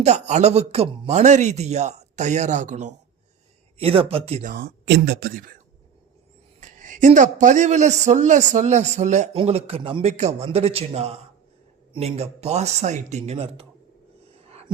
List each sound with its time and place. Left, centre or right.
0.0 s a man's voice: right
6.6 s a man's voice: right